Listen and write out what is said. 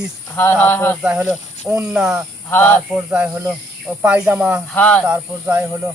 তারপর যায় হলো ওন্না, তারপর যায় হলো পায়জামা, তারপর যায় হলো।